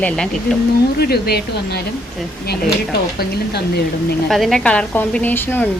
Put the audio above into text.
എല്ലാം കിട്ടും. 100 രൂപയായിട്ട് വന്നാലും ഞങ്ങളൊരു ടോപ്പെങ്കിലും തന്നു വിടും നിങ്ങൾ. അപ്പം അതിന്റെ കളർ കോമ്പിനേഷനും ഉണ്ട്.